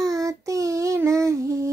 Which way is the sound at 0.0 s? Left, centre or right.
Right.